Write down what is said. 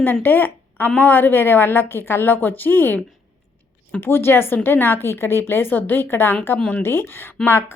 ఏంటంటే అమ్మవారు వేరే వాళ్ళకి కల్లోకి వచ్చి పూజ చేస్తుంటే నాకు ఇక్కడ ఈ ప్లేస్ వద్దు, ఇక్కడ అంకమ్మ ఉంది, మా అక్క.